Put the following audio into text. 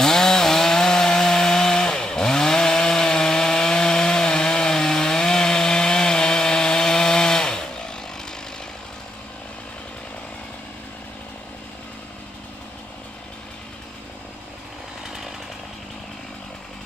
(no speech)